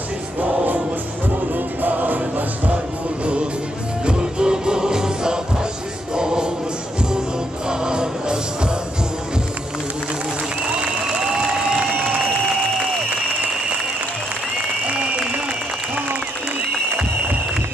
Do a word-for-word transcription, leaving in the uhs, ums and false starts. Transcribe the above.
Olmuş vurun kardeşler vurun. Yurdumuza faşist olmuş vurun kardeşler vurun.